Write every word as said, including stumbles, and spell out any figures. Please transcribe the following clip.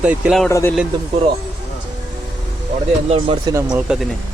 ಐದು ಕಿಲೋಮೀಟ್ರ್ ಅದು ಇಲ್ಲಿಂದ ತುಮಕೂರು. ಹೊಡೆದು ಎಲ್ಲೋಡ್ ಮಾಡಿಸಿ ನಾನು ಮಲ್ಕೋತೀನಿ.